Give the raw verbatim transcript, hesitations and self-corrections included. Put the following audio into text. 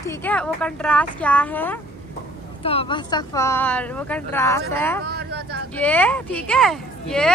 ठीक है, वो कंट्रास्ट क्या है, तौबा अस्तगफार, वो कंट्रास्ट है ये, ठीक है ये।